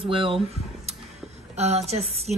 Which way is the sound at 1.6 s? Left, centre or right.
Right.